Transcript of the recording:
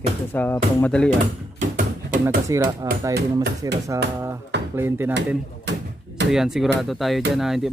Kaysa sa pangmadalian, pag nagkasira, tayo din ang masisira sa kliyente natin. So yan, sigurado tayo dyan na hindi.